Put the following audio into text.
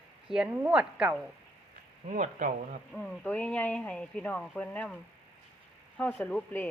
เขียนงวดเก่า งวดเก่านะครับ ตัวใหญ่ๆ ให้พี่น้องเพิ่นนำ เฮาสรุปเลข